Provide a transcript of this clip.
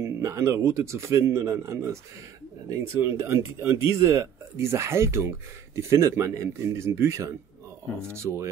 Eine andere Route zu finden oder ein anderes Ding zu. Und diese Haltung, die findet man eben in diesen Büchern oft so.